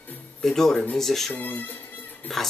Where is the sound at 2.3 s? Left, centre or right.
Centre.